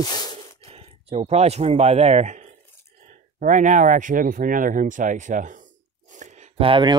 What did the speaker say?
So we'll probably swing by there. Right now we're actually looking for another home site, so if I have any